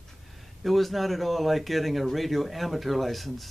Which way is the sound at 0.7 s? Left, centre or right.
Centre.